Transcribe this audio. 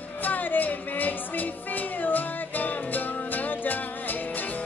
Friday makes me feel like I'm gonna die.